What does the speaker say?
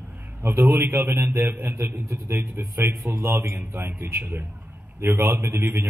Of the holy covenant they have entered into today to be faithful, loving, and kind to each other. Dear God, may they live in your